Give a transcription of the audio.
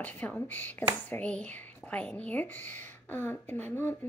To film because it's very quiet in here. And my mom and